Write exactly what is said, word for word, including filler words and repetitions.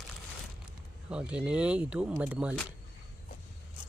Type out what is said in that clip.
ಹಾಗೆಯೇ ಇದು ಮದ್ಮಾಲ್.